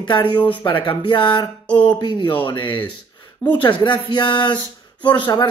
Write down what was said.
Comentarios para cambiar opiniones. Muchas gracias. Forza.